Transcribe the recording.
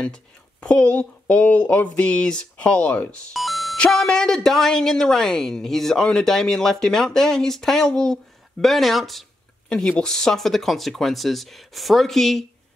And pull all of these holos. Charmander dying in the rain. His owner Damien left him out there. His tail will burn out and he will suffer the consequences. Froakie.